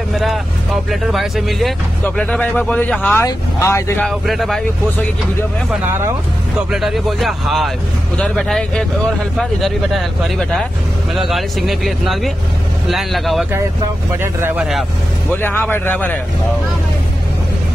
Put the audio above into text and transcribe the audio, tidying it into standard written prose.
मेरा ऑपरेटर भाई से मिलिए, तो ऑपरेटर भाई एक बार बोल दीजिए हाय हाय। देखा ऑपरेटर भाई भी खुश हो गए कि वीडियो मैं बना रहा हूँ, तो ऑपरेटर भी बोल दिया हाय। उधर बैठा है एक और हेल्पर, इधर भी बैठा है हेल्पर ही बैठा है। मतलब गाड़ी सीखने के लिए इतना भी लाइन लगा हुआ है। क्या इतना बढ़िया ड्राइवर है आप? बोले हाँ भाई ड्राइवर है।